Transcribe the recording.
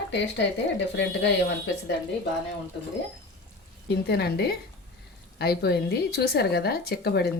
Taste అయితే డిఫరెంట్గా ఏమనిపిస్తుందండి, బాగానే ఉంటుంది. ఇంతేనండి, అయిపోయింది. చూసారు కదా, చిక్కబడింది.